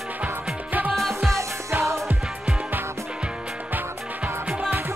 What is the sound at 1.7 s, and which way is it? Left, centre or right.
Music, right.